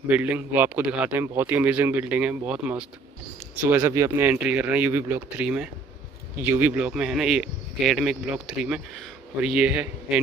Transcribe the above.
Building, वो आपको दिखाते हैं। बहुत ही अमेजिंग बिल्डिंग है, बहुत मस्त। सुबह सभी अपने एंट्री कर रहे हैं यूवी ब्लॉक 3 में। यूवी ब्लॉक में है ना ये, एकेडमिक ब्लॉक 3 में। और ये है।